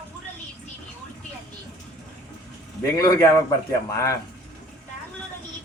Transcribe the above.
ಊರಲ್ಲಿ ಇರ್ತೀನಿ, ಉಡುಪಿಯಲ್ಲಿ. ಬೆಂಗಳೂರಿಗೆ ಯಾವಾಗ ಬರ್ತೀಯಮ್ಮ? ಬ್ಯಾಂಗ್ಳೂರಲ್ಲಿ.